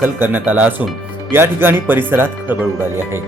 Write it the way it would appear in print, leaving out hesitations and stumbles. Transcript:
करण्यात आला असून या ठिकाणी परिसरात खळबळ उडाली आहे.